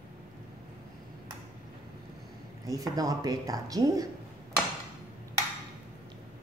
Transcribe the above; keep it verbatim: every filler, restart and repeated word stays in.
Aí você dá uma apertadinha.